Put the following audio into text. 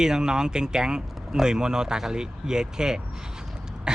น้องๆแก๊งๆหน่วยโมโนตากาลิเยสแค่